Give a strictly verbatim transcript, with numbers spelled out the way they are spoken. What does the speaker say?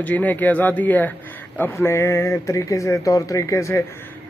जीने की आज़ादी है अपने तरीके से, तौर तरीके से।